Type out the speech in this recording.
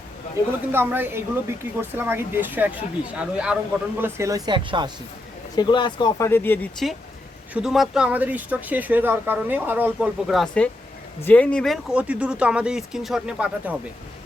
এগুলো কিন্তু আমরা এগুলো বিক্রি করছিলাম আগে 150, 120, আর ওই আরম কটনগুলো সেল হয়েছে 180। সেগুলো আজকে অফারে দিয়ে দিচ্ছি। শুধুমাত্র আমাদের স্টক শেষ হয়ে যাওয়ার কারণে আর অল্প অল্প করে আছে। যেই নেবেন অতি দ্রুত আমাদের স্ক্রিনশট নিয়ে পাঠাতে হবে।